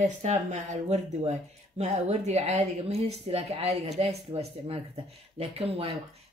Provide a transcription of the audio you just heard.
Haystaa maa alwardi waaye, maa alwardiga caadiga ma haysti, laakiin caadiga haddaa haysti waa isticmaali kartaa, laakiin waayo.